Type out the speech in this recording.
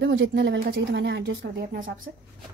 मुझे इतने लेवल का चाहिए तो मैंने एडजस्ट कर दिया अपने हिसाब से।